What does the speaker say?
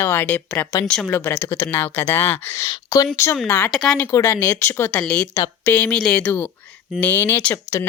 ఆడే ప్రపంచంలో బ్రతుకుతున్నావు కదా, కొంచెం నాటకాన్ని కూడా నేర్చుకో తల్లి, తప్పేమీ లేదు. నేనే చెప్తున్నా.